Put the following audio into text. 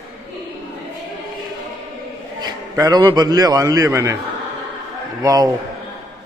पैरों में बदले बांध लिए मैंने। वाओ।